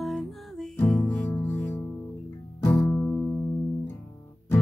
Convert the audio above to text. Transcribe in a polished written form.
Finally.